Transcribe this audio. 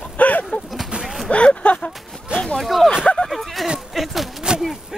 Oh my god! It's a leaf!